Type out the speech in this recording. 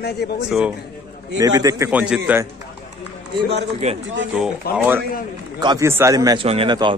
सो मे भी देखते कौन जीतता है, ठीक है। तो और काफ़ी सारे मैच होंगे ना, तो।